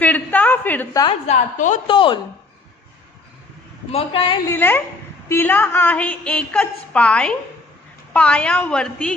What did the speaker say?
फिरता फिरता जातो तोल. मग काय लिहिलंय? तिला आहे एकच पाय, पायावरती.